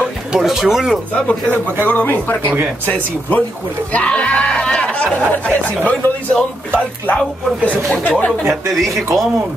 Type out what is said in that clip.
Por chulo. ¿Sabes por qué se me cae gordo a mí? ¿Por qué? ¿Por qué? Se desinfló el hijo de la... Se desinfló y no dice dónde está el clavo porque se ponchó, loco. Ya te dije cómo.